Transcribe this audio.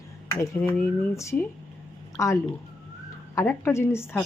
আর এখানে নিয়ে নিয়েছি আলু। আর একটা জিনিস।